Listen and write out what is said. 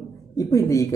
இப்போ இந்த